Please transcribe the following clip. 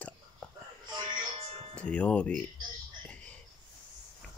た。土曜日。